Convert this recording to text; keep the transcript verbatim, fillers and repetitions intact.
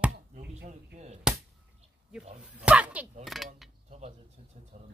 여기처럼 이렇게 You 넓, 넓은, 넓은, 저 봐, 저, 저, 저, 저런.